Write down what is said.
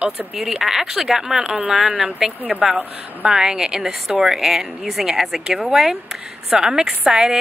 Ulta Beauty. I actually got mine online and I'm thinking about buying it in the store and using it as a giveaway. So I'm excited.